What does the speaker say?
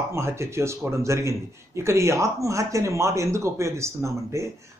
ఆత్మహత్య చేసుకోవడం జరిగింది. ఇక్కడ ఈ ఆత్మహత్య అనే మాట ఎందుకు ఉపయోగిస్తున్నామంటే,